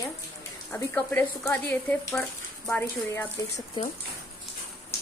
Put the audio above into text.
अभी कपड़े सुखा दिए थे पर बारिश हो रही है, आप देख सकते हो।